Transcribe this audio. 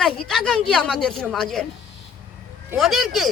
হিতাকাঙ্ক্ষী আমাদের সমাজের, ওদেরকে।